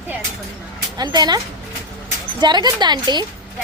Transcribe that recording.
అంతేనా? జరగద్దా ఆంటీ?